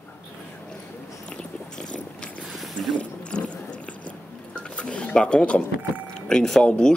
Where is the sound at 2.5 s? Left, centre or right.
Centre.